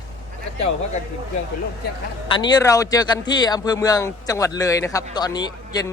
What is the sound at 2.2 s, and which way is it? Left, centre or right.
A man's voice, centre.